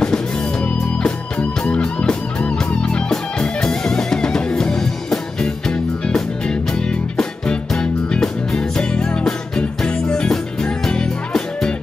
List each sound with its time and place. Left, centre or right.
0.0 s music: centre